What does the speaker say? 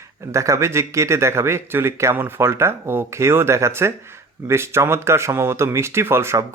দেখাবে যে কেটে দেখাবে অ্যাকচুয়ালি কেমন ফলটা, ও খেয়েও দেখাচ্ছে। বেশ চমৎকার, সম্ভবত মিষ্টি ফল সব।